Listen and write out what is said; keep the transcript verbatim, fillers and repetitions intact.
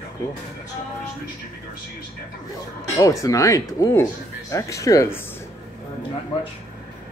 Cool. Oh, it's the ninth. Ooh, extras. Not much.